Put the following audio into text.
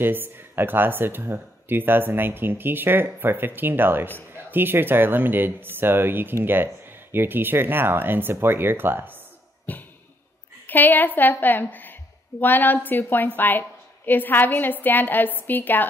A class of 2019 t-shirt for $15. T-shirts are limited, so you can get your t-shirt now and support your class. KSFM 102.5 is having a stand-up speak out.